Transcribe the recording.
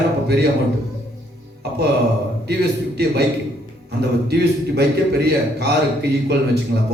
அப்போ பெரிய அமௌண்ட்டு. அப்போ TVS 50 bike, அந்த TVS 50 பைக்கே பெரிய காருக்கு ஈக்குவல்னு வச்சுங்களேன்.